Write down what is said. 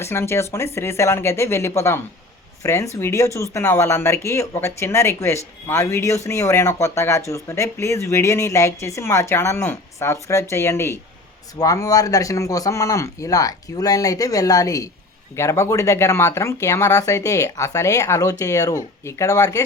దర్శనం చేసుకుని శ్రీశైలానికి అయితే వెళ్ళిపోదాం. ఫ్రెండ్స్, వీడియో చూస్తున్న వాళ్ళందరికీ ఒక చిన్న రిక్వెస్ట్, మా వీడియోస్ని ఎవరైనా కొత్తగా చూస్తుంటే ప్లీజ్ వీడియోని లైక్ చేసి మా ఛానల్ను సబ్స్క్రైబ్ చేయండి. స్వామివారి దర్శనం కోసం మనం ఇలా క్యూ లైన్లో అయితే వెళ్ళాలి. గర్భగుడి దగ్గర మాత్రం కెమెరాస్ అయితే అసలే అలో చేయరు. ఇక్కడ వరకే.